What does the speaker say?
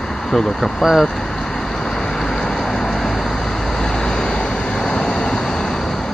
Все докопают.